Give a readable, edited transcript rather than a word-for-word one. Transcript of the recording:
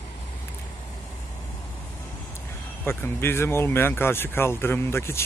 Bakın bizim olmayan karşı kaldırımdaki